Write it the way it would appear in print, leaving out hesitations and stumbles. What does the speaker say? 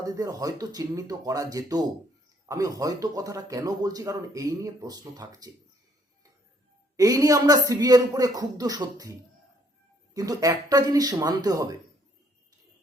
হয়তো চিহ্নিত করা যেত। আমি হয়তো কথাটা কেন বলছি, কারণ এই নিয়ে প্রশ্ন থাকছে। এই নিয়ে আমরা সিবিআইয়ের উপরে ক্ষুব্ধ সত্যি, কিন্তু একটা জিনিস মানতে হবে।